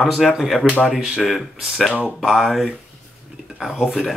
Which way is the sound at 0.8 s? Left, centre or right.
Centre.